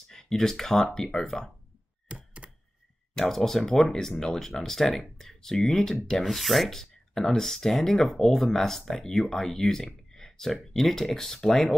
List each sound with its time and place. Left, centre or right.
0.1 s speech: centre
2.4 s typewriter: right
3.2 s speech: centre